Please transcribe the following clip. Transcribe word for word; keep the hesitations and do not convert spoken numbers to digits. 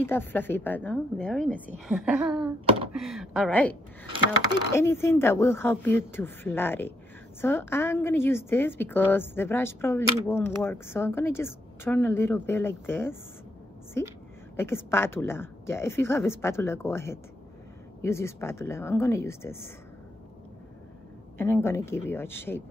That fluffy, but no, very messy. All right, now take anything that will help you to flat it. So I'm gonna use this because the brush probably won't work. So I'm gonna just turn a little bit like this. See, like a spatula. Yeah, if you have a spatula, go ahead. Use your spatula. I'm gonna use this. And I'm gonna give you a shape.